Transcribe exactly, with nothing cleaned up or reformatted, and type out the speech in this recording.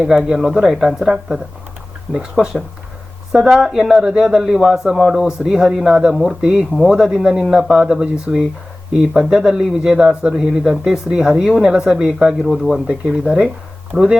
ಗಾಗಿ ಅನ್ನೋದು right answer ಆಗ್ತದೆ. ನೆಕ್ಸ್ಟ್ ಕ್ವಶನ್, ಸದಾ ಎನ್ನ ಹೃದಯದಲ್ಲಿ ವಾಸ ಮಾಡೋ ಶ್ರೀಹರಿನಾದ ಮೂರ್ತಿ, ಮೋದದಿಂದ ನಿನ್ನ ಪಾದ ಭಜಿಸುವೆ. ಈ ಪದ್ಯದಲ್ಲಿ ವಿಜಯದಾಸರು ಹೇಳಿದಂತೆ ಶ್ರೀ ಹರಿಯೂ ನೆಲೆಸಬೇಕಾಗಿರುವುದು ಅಂತ ಕೇಳಿದರೆ ಹೃದಯ.